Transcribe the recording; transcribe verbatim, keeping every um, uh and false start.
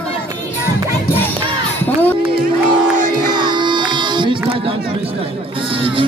Freestyle dance, freestyle.